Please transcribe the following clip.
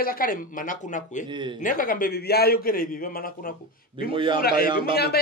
Kale manakunaku, naye kagamba ebyo byayogera, ebyo byamanakunaku. Bimuyamba. Bimuyamba.